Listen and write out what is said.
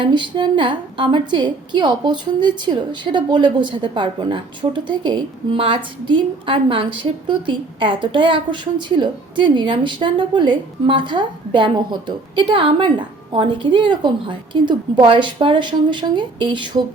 নিরামিষ রান্না আমার যে কি অপছন্দের ছিল সেটা বলে বোঝাতে পারবো না। ছোট থেকেই মাছ, ডিম আর মাংসের প্রতি এতটাই আকর্ষণ ছিল যে নিরামিষ রান্না বলে মাথা ব্যামো হতো। এটা আমার না, অনেকেরই এরকম হয়। কিন্তু বয়স বাড়ার সঙ্গে সঙ্গে এই সবজি।